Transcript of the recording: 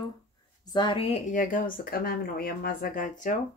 ዛሬ የገውዝ ቅመም ነው የማዘጋጀው።